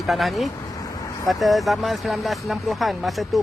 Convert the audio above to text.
Tanah ni pada zaman 1960-an, masa tu.